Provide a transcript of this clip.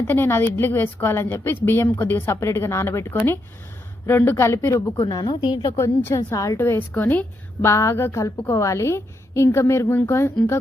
అయితే నేను అది ఇడ్లీకి వేసుకోవాలని చెప్పి బియ్యం కొద్దిగా సపరేట్గా నానబెట్టుకొని రెండు కలిపి రుబ్బుకున్నాను. దీంట్లో కొంచెం సాల్ట్ వేసుకొని బాగా కలుపుకోవాలి. ఇంకా మీరు ఇంకా